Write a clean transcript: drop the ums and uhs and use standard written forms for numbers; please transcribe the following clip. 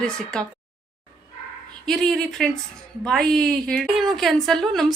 ಸಿಕ್ಕಾಕ. ಇರಿ ಇರಿ ಫ್ರೆಂಡ್ಸ್, ಬಾಯಿ ಹೇಳಿ. ಏನು ಕ್ಯಾನ್ಸಲ್ಲು. ನಮಸ್ಕಾರ.